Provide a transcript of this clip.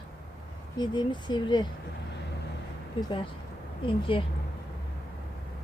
Yediğimiz sivri biber. İnce.